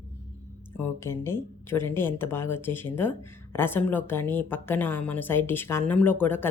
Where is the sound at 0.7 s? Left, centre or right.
Centre.